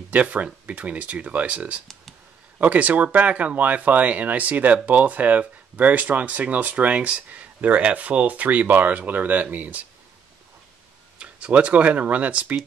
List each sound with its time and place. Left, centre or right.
0.1 s speech: right
11.1 s speech: right